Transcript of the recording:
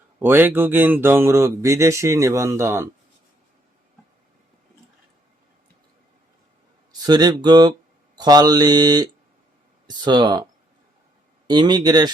ওয়েগুগিন দংরুক বিদেশি নিবন্ধন। সুরিবগুক খল্লিসো ইমিগ্রেশন।